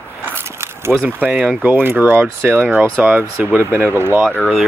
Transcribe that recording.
Wasn't planning on going garage sailing, or else I obviously would have been out a lot earlier.